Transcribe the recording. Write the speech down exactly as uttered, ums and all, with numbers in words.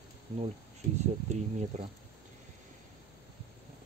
ноль шестьдесят три метра.